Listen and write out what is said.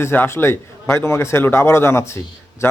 দিছে। আসলেই ভাই তোমাকে স্যালুট আবারও জানাচ্ছি।